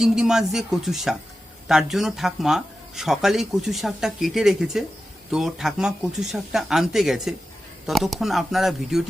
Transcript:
চিংড়ি মাছ দিয়ে কচুর শাক, তার জন্য ঠাকমা সকালেই কচুর শাকটা কেটে রেখেছে। তো ঠাকমা কচুর শাকটা আনতে গেছে, ততক্ষণ আপনারা ভিডিওটি।